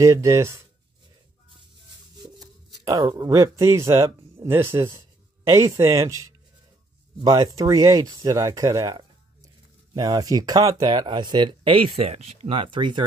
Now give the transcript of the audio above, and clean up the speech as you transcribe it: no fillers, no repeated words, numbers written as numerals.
Did this, I ripped these up. This is 1/8 inch by 3/8 that I cut out. Now, if you caught that, I said 1/8 inch, not 3/32.